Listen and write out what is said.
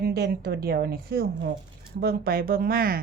เด่นตัวเดียวนี่คือ 6 เบิ่งไปเบิ่งมา